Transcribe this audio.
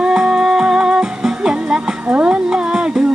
ಎಲ್ಲ ಓಲಾಡು.